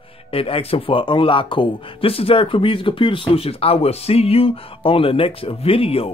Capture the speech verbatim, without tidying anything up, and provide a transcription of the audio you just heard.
and ask them for an unlock code. This is Eric from Easy Computer Solutions. I will see you on the next video.